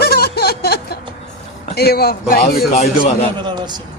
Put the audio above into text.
Eyvah. Ben Abi kaydı var ha. Beraber.